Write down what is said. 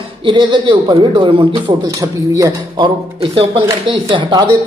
Eraser के ऊपर भी डोरेमोन की फोटो छपी हुई है। और इसे ओपन करते हैं, इसे हटा देते।